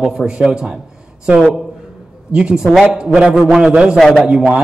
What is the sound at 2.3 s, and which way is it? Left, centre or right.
A man's voice, right.